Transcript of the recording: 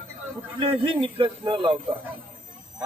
कुठलेही निकष न लावता.